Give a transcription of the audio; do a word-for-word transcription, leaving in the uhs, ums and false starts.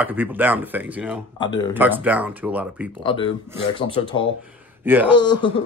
Talking people down to things, you know? I do. yeah. Talks down to a lot of people. I do. Yeah, because I'm so tall. Yeah.